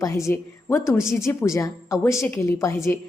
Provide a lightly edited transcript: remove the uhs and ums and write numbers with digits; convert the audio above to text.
पाहिजे व तुळशीची पूजा अवश्य केली पाहिजे.